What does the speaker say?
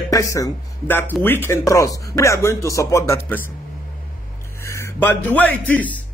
Person that we can trust, we are going to support that person. But the way it is,